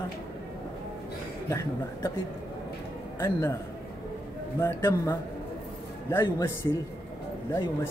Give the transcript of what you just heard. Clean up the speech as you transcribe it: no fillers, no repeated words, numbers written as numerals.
نحن نعتقد أن ما تم لا يمثل.